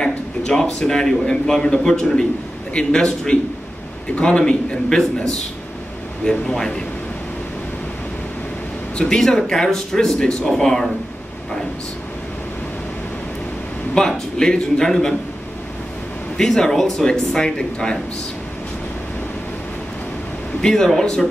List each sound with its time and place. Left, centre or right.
0.0 s a man's voice: centre
8.9 s speech: centre
13.9 s speech: centre
16.3 s speech: centre
20.6 s speech: centre